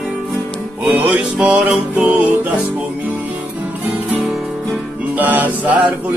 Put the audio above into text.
pois moram todas comigo nas árvores.